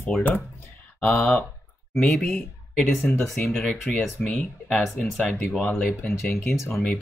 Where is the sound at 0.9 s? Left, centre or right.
Left.